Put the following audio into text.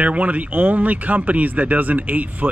They're one of the only companies that does an 8-foot